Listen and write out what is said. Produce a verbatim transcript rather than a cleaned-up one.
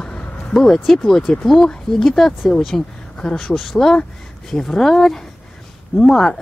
Было тепло-тепло, вегетация очень хорошо шла. Февраль, мар...